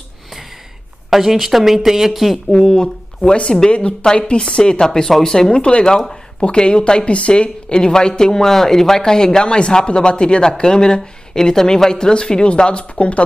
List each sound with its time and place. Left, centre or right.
1.1 s speech: centre
2.5 s speech: centre
4.3 s speech: left
5.5 s speech: left